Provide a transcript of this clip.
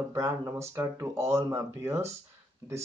Brand namaskar to all my viewers. This